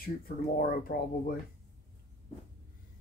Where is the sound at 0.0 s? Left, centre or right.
Left.